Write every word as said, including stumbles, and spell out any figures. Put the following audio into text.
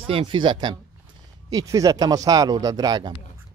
Én fizetem. Itt fizetem a szálloda, drágám.